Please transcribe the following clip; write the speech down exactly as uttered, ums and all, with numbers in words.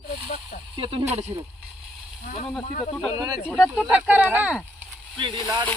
ते तुम्ही शिरत. म्हणूनच तिथं तुटक. तिथं तुटक करा ना. पिंडी लाड.